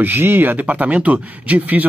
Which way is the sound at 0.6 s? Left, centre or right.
Right.